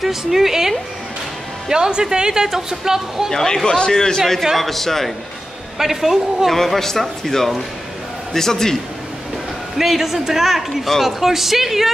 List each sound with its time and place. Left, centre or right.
0.0 s speech: centre
1.7 s speech: centre
3.3 s speech: centre
4.6 s a man's voice: centre
5.8 s speech: centre
6.5 s speech: centre
9.8 s a man's voice: centre